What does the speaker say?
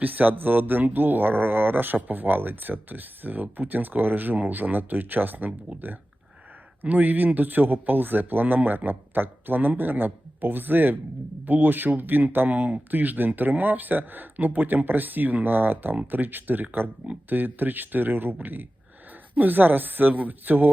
50 за 1 долар, Раша повалиться. Тобто путінського режиму вже на той час не буде. Ну і він до цього ползе планомерно, так, планомерно повзе. Було, що він там тиждень тримався, ну потім просів на там 3-4 рублі. Ну і зараз цього.